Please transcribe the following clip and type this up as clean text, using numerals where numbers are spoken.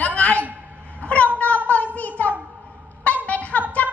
ยังไง เรานามเมยสีจันทร์เป็นแม่ทัพจาก